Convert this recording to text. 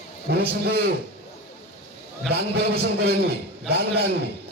উনি শুধু গান পরিবেশন করেননি, গান গাননি।